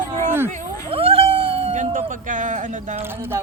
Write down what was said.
Ganto pagka ano daw.